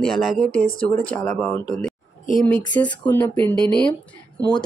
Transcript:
అలాగే టేస్ట్ కూడా చాలా బాగుంటుంది. ఈ మిక్స్ చేసుకున్న పిండిని మూత.